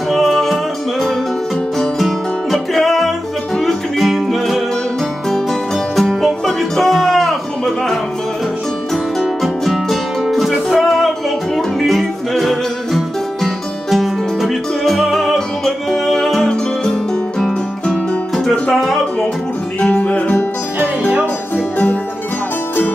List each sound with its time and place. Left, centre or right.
0.1 s music: centre
2.0 s music: centre
19.9 s music: left
21.5 s music: left